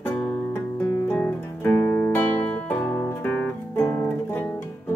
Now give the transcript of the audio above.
(no speech)